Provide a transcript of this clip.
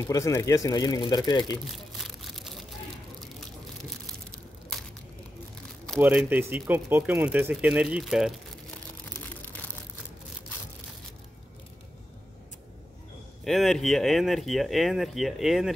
Puras energías y no hay ningún Darkrai aquí. 45 Pokémon TCG Energy Card. Energía, energía, energía, energía.